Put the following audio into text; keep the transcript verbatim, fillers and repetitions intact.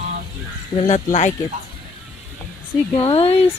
Will not like it. See guys,